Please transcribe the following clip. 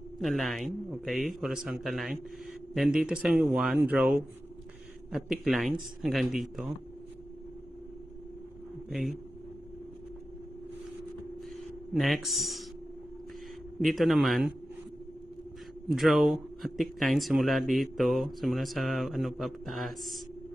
Na line, okay, horizontal line. Then dito sa 1, draw a thick lines hanggang dito. Okay. Next, dito naman, draw a thick line simula dito, simula sa ano pa taas.